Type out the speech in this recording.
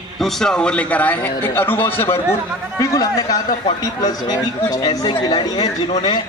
दूसरा ओवर लेकर आए हैं, एक अनुभव से भरपूर। बिल्कुल हमने कहा था 40 प्लस में भी कुछ ऐसे खिलाड़ी हैं जिन्होंने।